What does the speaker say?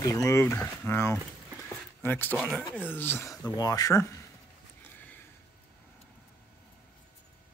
Is removed. Now, the next one is the washer.